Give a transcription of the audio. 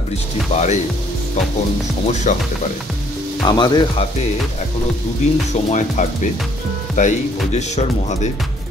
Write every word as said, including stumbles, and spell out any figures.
বৃষ্টি বাড়ে তখন সমস্যা হতে পারে। আমাদের হাতে এখনও দুদিন সময় থাকবে, তাই ভোজেশ্বর মহাদেব।